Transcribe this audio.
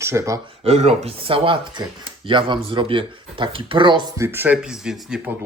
Trzeba robić sałatkę. Ja wam zrobię taki prosty przepis, więc nie.